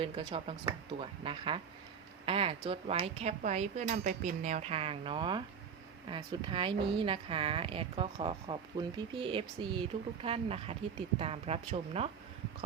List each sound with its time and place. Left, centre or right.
0.0 s speech: right